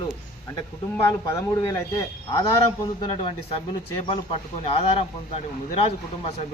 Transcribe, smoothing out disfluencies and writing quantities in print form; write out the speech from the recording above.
అంటే కుటుంబాలు 13,000 అయితే ఆధారం పొందుతున్నటువంటి సభ్యులు చేపలు పట్టుకొని ఆధారం పొందుతున్న ముదిరాజు కుటుంబ సభ్యులు.